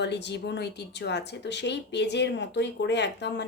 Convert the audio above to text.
জীবন ঐতিহ্য আছে, তো সেই পেজের মতোই করে একদম।